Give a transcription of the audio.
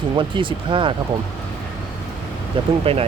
ถึงวันที่ 15 ครับผม อย่าเพิ่งไปไหน